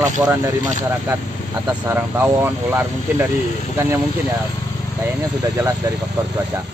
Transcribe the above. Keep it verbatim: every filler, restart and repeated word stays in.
Laporan dari masyarakat atas sarang tawon, ular, mungkin dari, bukannya mungkin ya, kayaknya sudah jelas dari faktor cuaca.